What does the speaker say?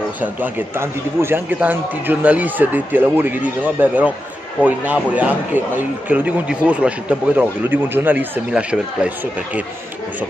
Sento anche tanti tifosi, anche tanti giornalisti addetti ai lavori che dicono vabbè, però poi il Napoli anche, ma che lo dico un tifoso lascia il tempo che trovo, che lo dico un giornalista mi lascia perplesso, perché non sto